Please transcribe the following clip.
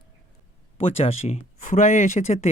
85। ফুরায়ে এসেছে।